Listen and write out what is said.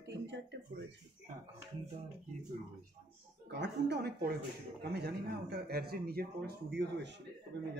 তিন চারটে করেছে। হ্যাঁ। কার্টুনটা কে তৈরি করেছিল? কার্টুনটা অনেক পরে হয়েছিল, আমি জানি না, ওটা অ্যাডজের নিজের পরে স্টুডিওজও এসেছিল, তবে আমি।